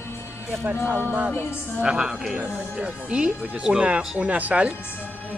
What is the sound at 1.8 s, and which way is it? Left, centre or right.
A woman's voice, centre.